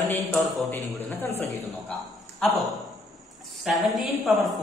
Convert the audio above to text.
17 power 14 കൂടി ഒന്ന് consider ചെയ്ത് നോക്കാം. അപ്പോ 17 പവർ.